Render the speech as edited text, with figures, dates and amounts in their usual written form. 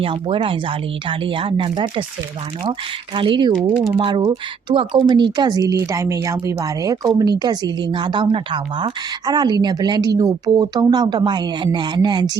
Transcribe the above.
ရောင်ပွဲတိုင်စားလေးဒါလေးကနံပါတ်10ပါနော်။ဒါလေးတွေကိုမမတို့သူကကုမ္ပဏီကတ်ဈေးလေးအတိုင်းပဲရောင်းပေးပါတယ်။ကုမ္ပဏီကတ်ဈေးလေး9200ပါ။အဲ့ဒါလေးနဲ့ Valentino ပို3000တမိုင်အနံအနံကြီး။